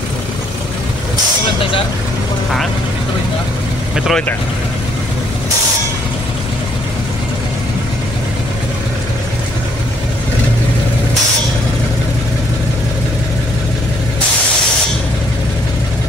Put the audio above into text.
Ha? Metro ita.